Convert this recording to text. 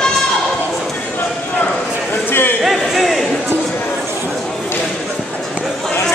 15.